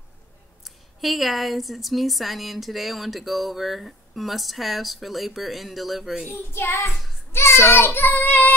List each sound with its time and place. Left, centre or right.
0.7 s a woman's voice: centre
7.3 s child singing: left